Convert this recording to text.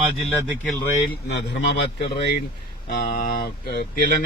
जिल्ह्यात देखील राहील, धर्माबादकडे राहील, तेलंगणा.